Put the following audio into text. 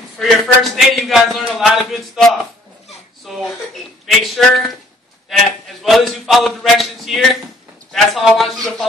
For your first day, you guys learned a lot of good stuff. So make sure that as well as you follow directions here, that's how I want you to follow.